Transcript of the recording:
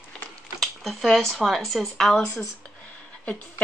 The first one, it says Alice's